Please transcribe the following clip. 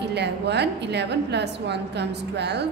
11. 11 plus 1 comes 12.